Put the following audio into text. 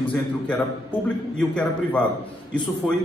Entre o que era público e o que era privado. Isso foi